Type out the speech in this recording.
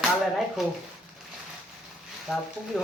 કાલે નાખ્યું. તો પૂગી.